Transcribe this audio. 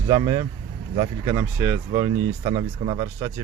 Wjeżdżamy. Za chwilkę nam się zwolni stanowisko na warsztacie.